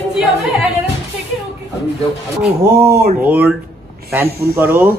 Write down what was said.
Hold, hold, pant পুল করো।